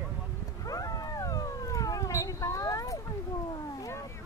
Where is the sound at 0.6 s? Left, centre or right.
Left.